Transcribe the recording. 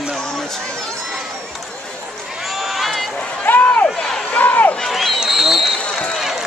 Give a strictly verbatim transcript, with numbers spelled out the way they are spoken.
No, on this one. Nope.